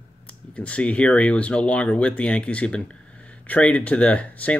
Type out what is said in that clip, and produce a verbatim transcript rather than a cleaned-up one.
You can see here he was no longer with the Yankees. He'd been traded to the Saint